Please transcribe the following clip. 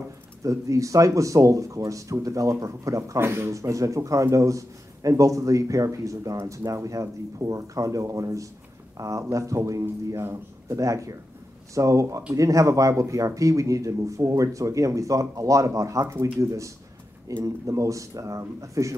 The site was sold, of course, to a developer who put up condos, residential condos, and both of the PRPs are gone. So now we have the poor condo owners left holding the bag here. So we didn't have a viable PRP. We needed to move forward. So again, we thought a lot about how can we do this in the most efficient